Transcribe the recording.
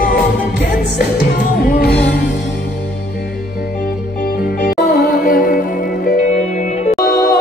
Against the power.